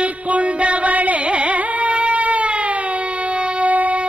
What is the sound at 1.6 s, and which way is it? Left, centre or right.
Music, right.